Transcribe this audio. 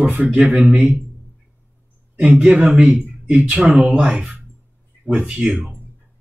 For forgiving me and giving me eternal life with you.